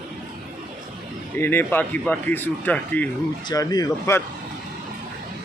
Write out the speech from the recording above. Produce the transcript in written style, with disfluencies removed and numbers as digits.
Ini pagi-pagi sudah dihujani lebat.